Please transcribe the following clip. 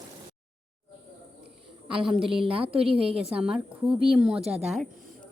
আলহামদুলিল্লাহ, তৈরি হয়ে গেছে আমার খুবই মজাদার।